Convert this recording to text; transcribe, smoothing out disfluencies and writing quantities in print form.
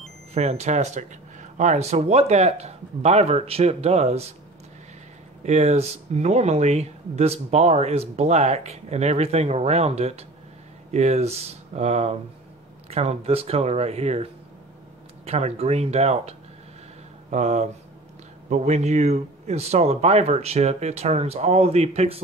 Fantastic. All right, so what that Bivert chip does is normally this bar is black and everything around it is kind of this color right here, kind of greened out. But when you install the Bivert chip, it turns all the